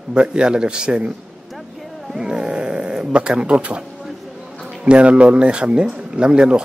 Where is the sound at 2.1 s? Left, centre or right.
Centre.